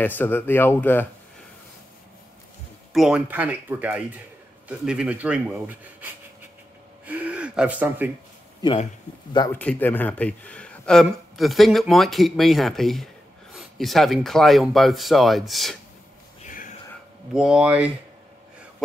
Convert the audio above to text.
So that the older blind panic brigade that live in a dream world have something, you know, that would keep them happy. The thing that might keep me happy is having clay on both sides. Why?